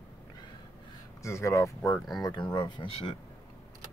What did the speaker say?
Just got off work. I'm looking rough and shit.